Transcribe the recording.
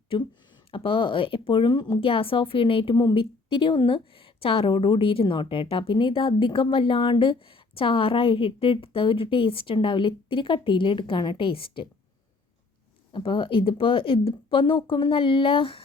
അപ്പോൾ എപ്പോഴും gas off ചെയ്യണേറ്റ് മുമ്പ് ഇത്തിരി ഒന്ന് ചാറോടുകൂടി ഇരുന്നോട്ടെ കേട്ടോ. പിന്നെ ഇത് അധികം വല്ലാണ്ട് ചാറായിട്ട് എടുത്ത ഒരു ടേസ്റ്റ് ഉണ്ടാവില്ല, ഇത്തിരി കട്ടിയിലെടുക്കുകയാണ് ടേസ്റ്റ്. അപ്പോൾ ഇതിപ്പോൾ നോക്കുമ്പോൾ നല്ല